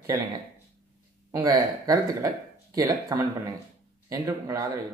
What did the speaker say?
கேளுங்க. உங்கள் கருத்துக்களை கீழே கமெண்ட் பண்ணுங்கள். என்றும் உங்கள் ஆதரவு.